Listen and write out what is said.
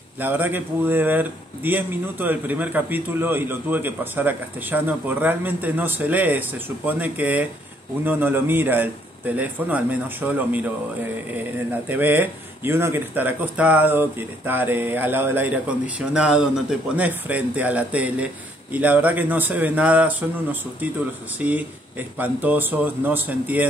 La verdad que pude ver 10 minutos del primer capítulo y lo tuve que pasar a castellano porque realmente no se lee. Se supone que uno no lo mira el teléfono, al menos yo lo miro en la TV, y uno quiere estar acostado, quiere estar al lado del aire acondicionado, no te pones frente a la tele, y la verdad que no se ve nada, son unos subtítulos así espantosos, no se entiende.